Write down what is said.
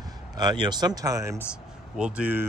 You know, sometimes we'll do